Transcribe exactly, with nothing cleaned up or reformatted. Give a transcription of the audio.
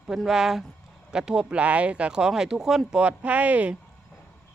เพิ่นว่ากระทบหลายก็ขอให้ทุกคนปลอดภัย